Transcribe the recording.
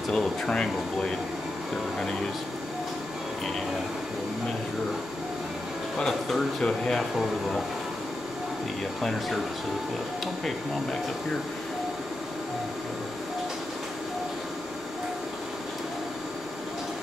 It's a little triangle blade that we're going to use, and we'll measure about a third to a half over the planar surface of the foot. Okay, come on back up here.